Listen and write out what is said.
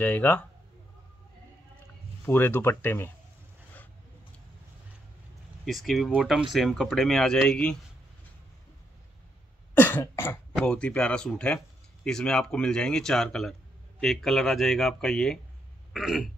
जाएगा पूरे दुपट्टे में। इसकी भी बॉटम सेम कपड़े में आ जाएगी। बहुत ही प्यारा सूट है। इसमें आपको मिल जाएंगे 4 कलर। एक कलर आ जाएगा आपका ये।